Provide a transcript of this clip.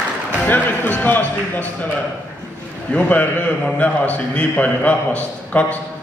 Tervitus kaaslinlastele! Jube rõõm on näha siin nii palju rahvast. Kaks.